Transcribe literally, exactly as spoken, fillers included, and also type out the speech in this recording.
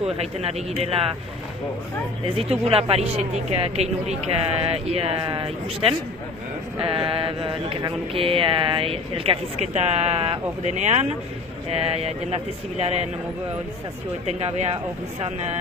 Erraiten ari girela ez ditugula Parisetik keinurik ikusten. Uh, nik errango nuke uh, elkarrizketa hor denean, uh, jendarte zibilaren mobilizazio etengabea hor izan.